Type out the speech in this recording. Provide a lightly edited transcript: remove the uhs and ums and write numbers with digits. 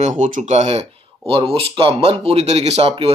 हो चुका है और उसका मन पूरी तरीके से आपकी।